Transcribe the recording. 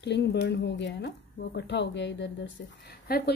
Cling burn हो गया है ना, वो इकट्ठा हो गया इधर उधर से। खैर कोई।